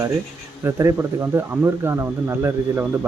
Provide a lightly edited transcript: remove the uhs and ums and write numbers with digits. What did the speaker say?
இந்த திரைப்படத்துக்கு வந்து அமீர் கானை வந்து நல்ல ரீதியில் வந்து.